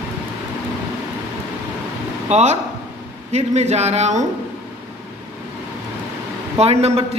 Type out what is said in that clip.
और फिर मैं जा रहा हूँ पॉइंट नंबर 3।